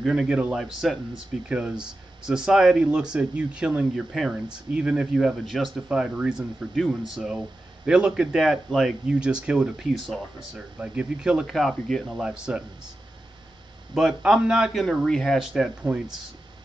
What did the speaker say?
You're going to get a life sentence because society looks at you killing your parents, even if you have a justified reason for doing so. They look at that like you just killed a peace officer. Like if you kill a cop, you're getting a life sentence. But I'm not going to rehash that points.